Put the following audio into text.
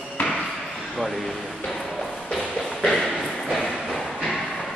Gol.